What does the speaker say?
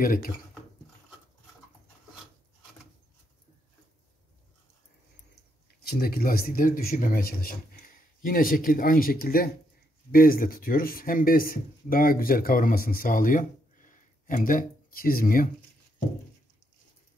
Gerek yok. İçindeki lastikleri düşürmemeye çalışın. Yine aynı şekilde bezle tutuyoruz. Hem bez daha güzel kavramasını sağlıyor, hem de çizmiyor.